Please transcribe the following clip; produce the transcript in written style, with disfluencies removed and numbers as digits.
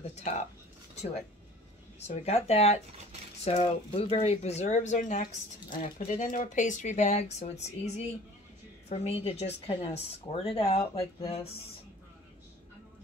The top to it. So we got that. So blueberry preserves are next. And I put it into a pastry bag so it's easy for me to just kind of squirt it out like this.